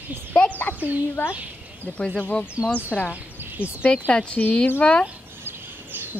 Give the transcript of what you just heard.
Expectativa. Depois eu vou mostrar. Expectativa.